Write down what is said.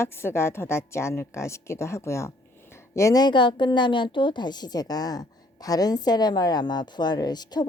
박스가 더 낫지 않을까 싶기도 하고요. 얘네가 끝나면 또 다시 제가 다른 세레마를 아마 부활을 시켜.